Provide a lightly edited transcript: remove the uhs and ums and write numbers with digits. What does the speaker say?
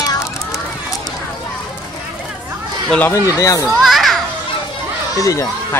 Lâu lắm mới nhìn thấy em nhỉ? Cái gì nhỉ? Hải.